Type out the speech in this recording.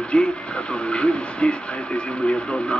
Людей, которые жили здесь, на этой земле до нас.